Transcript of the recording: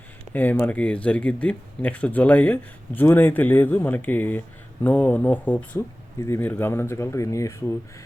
మనకి జరిగిద్ది. Next July, June అయితే లేదు మనకి, నో హోప్స్. ఇది మీరు గమనించగలరు. ఈ న్యూస్.